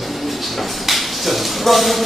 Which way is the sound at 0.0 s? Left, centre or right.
Centre.